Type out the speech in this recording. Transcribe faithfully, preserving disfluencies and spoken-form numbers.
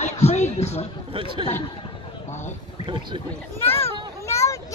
I crave this one. Bye. No, no.